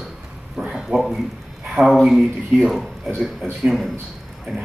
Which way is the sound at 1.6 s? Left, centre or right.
Centre.